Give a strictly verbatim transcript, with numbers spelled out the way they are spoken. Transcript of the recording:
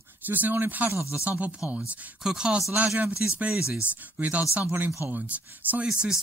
Using only part of the sample points could cause large empty spaces without sampling points, so it's